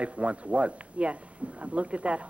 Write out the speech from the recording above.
Life once was. Yes, I've looked at that.